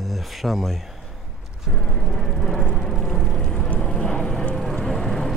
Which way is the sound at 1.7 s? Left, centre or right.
Centre.